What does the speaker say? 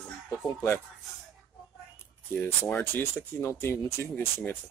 Tô completo. Porque sou um artista que não tive investimento.